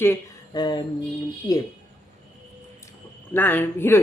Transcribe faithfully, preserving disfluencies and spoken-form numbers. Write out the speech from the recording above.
ইয়ে না হিরোইন।